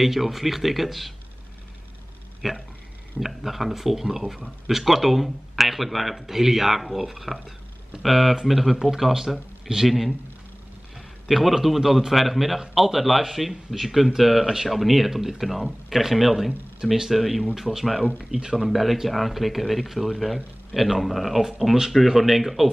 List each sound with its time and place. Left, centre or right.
0.0 s a man's voice: centre
2.4 s a man's voice: centre
18.3 s speech: centre
18.6 s a man's voice: centre